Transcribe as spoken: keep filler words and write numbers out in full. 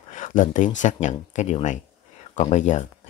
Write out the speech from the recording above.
lên tiếng xác nhận cái điều này. Còn bây giờ.